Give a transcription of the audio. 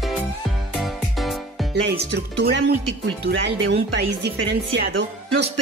La estructura multicultural de un país diferenciado nos